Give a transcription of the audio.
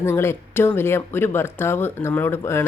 നിങ്ങൾ ഏറ്റവും വലിയ ഒരു ഭർത്താവ് നമ്മളോട്.